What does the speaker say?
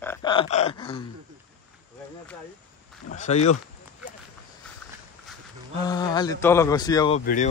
सही हो। अलि तल गसी अब भिडियो।